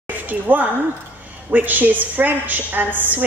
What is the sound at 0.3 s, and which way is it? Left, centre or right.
A woman's voice, right.